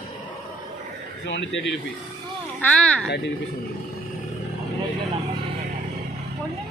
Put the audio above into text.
It's only 30 rupees. 30 rupees only.